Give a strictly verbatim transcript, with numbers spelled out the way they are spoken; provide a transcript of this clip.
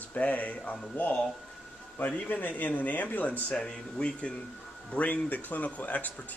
Bay on the wall. But even in an ambulance setting, we can bring the clinical expertise.